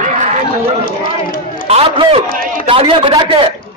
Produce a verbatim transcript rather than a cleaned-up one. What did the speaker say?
आप लोग तालियां बजा के।